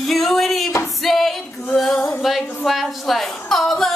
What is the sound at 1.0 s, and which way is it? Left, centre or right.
Female singing, centre.